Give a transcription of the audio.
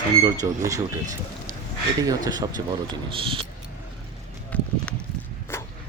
সৌন্দর্য ভেসে উঠেছে। এটাই হচ্ছে সবচেয়ে বড় জিনিস।